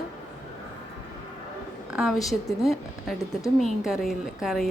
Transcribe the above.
ആവശ്യത്തിന് എടുത്തിട്ട് മീൻ കറിയിൽ.